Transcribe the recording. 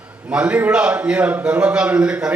మళ్ళీ కూడా ఈ గర్వకారణం ఏంటంటే.